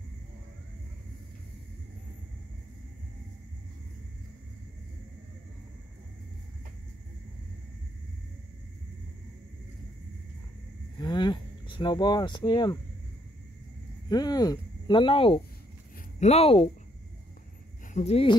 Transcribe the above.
Snowball ស្ងៀម No, no, no. យី។